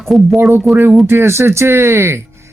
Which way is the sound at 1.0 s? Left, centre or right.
Right.